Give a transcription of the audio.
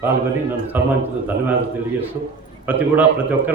పాల్గొని నన్ను సన్మానించిన ధన్యవాదాలు తెలియజేస్తూ ప్రతి ఒక్కరు.